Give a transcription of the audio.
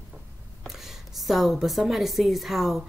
So, but somebody sees how